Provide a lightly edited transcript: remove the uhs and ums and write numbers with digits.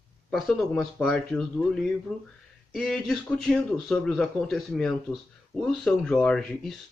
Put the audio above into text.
Passando algumas partes do livro e discutindo sobre os acontecimentos. O São Jorge.